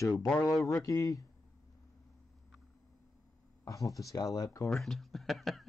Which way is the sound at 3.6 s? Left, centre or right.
Left.